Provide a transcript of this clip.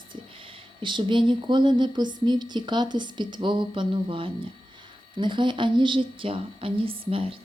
І щоб я ніколи не посмів тікати з-під Твого панування. Нехай ані життя, ані смерть,